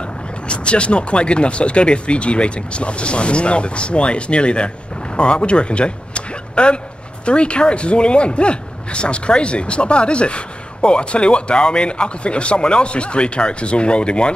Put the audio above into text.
It's just not quite good enough, so it's got to be a 3G rating. It's not up to Simon's standards. Not quite, it's nearly there. All right, what do you reckon, Jay? Three characters all in one? Yeah. That sounds crazy. It's not bad, is it? Well, I tell you what, Dal, I mean, I can think of someone else who's three characters all rolled in one.